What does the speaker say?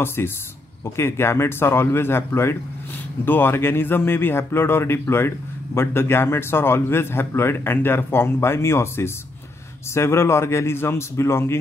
Meiosis. Okay, gametes are always haploid, though organism may be haploid or diploid, but the gametes are always haploid and they are formed by meiosis. Several organisms belonging